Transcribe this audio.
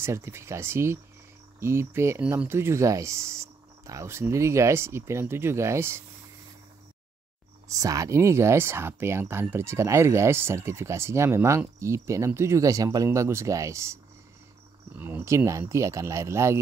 Sertifikasi IP67 guys. Tahu sendiri guys, IP67 guys. Saat ini guys, HP yang tahan percikan air guys, sertifikasinya memang IP67 guys yang paling bagus guys. Mungkin nanti akan lahir lagi.